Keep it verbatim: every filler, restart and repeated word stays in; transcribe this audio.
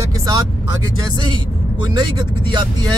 के साथ आगे जैसे ही कोई नई गतिविधि आती है।